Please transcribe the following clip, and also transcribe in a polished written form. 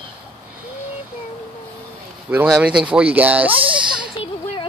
We don't have anything for you guys. Why does the sign say beware?